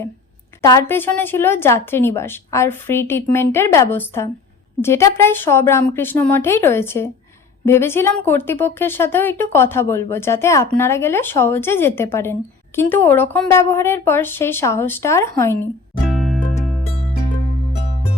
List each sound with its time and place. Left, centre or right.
0.6 s speech: centre
16.0 s music: centre